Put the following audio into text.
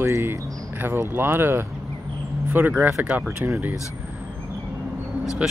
We have a lot of photographic opportunities, especially.